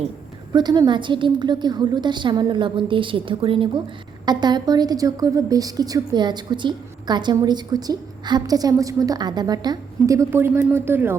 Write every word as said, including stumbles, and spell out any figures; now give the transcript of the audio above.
প্রথমে মাছের ডিমগুলোকে হলুদ আর সামান্য লবণ দিয়ে সেদ্ধ করে নেব। আর তারপরে এতে যোগ করব বেশ কিছু পেঁয়াজ কুচি, কাঁচামরিচ কুচি, হাফ চা চামচ মতো আদা বাটা, দেব পরিমাণ মতো লবণ।